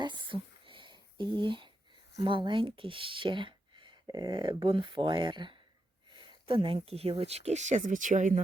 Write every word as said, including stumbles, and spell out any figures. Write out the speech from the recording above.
І маленький ще Бонфаєр. Тоненькі гілочки ще, звичайно.